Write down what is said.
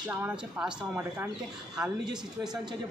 લાવવાના છે પાસ થવા માટે, કારણ કે હાલની જે સિચ્યુએશન છે, જે.